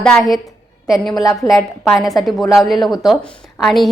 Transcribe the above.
आहेत, त्यांनी मला फ्लॅट पाहण्यासाठी बोलावलेलं होतं आणि.